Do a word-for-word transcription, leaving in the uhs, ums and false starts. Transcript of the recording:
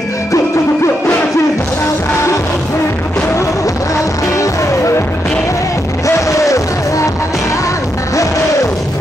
Cook, cook, cook, cook,